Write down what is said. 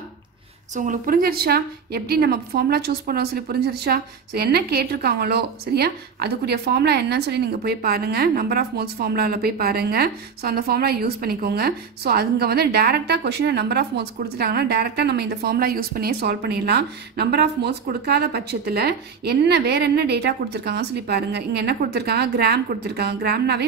So உங்களுக்கு புரிஞ்சிருச்சா எப்படி நம்ம ஃபார்முலா சூஸ் பண்ணோம் சொல்லி புரிஞ்சிருச்சா? ஸோ என்ன கேட்டிருக்காங்களோ, சரியா, அதுக்குரிய ஃபார்முலா என்னன்னு சொல்லி நீங்கள் போய் பாருங்கள். Number of moles ஃபார்முலாவில் போய் பாருங்கள். ஸோ அந்த ஃபார்முலா யூஸ் பண்ணிக்கோங்க. ஸோ அங்கே வந்து டேரெக்டாக கொஷினை number of moles கொடுத்துட்டாங்கன்னா டேரெக்டாக நம்ம இந்த ஃபார்முலா யூஸ் பண்ணியே சால்வ் பண்ணிடலாம். Number of moles கொடுக்காத பட்சத்தில் வேற என்ன டேட்டா கொடுத்துருக்காங்கன்னு சொல்லி பாருங்கள். இங்கே என்ன கொடுத்துருக்காங்க? கிராம் கொடுத்துருக்காங்க. கிராம்னாவே